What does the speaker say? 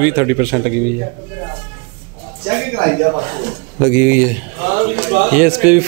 भी 30% लगी हुई है, लगी हुई है ये। इस पर भी।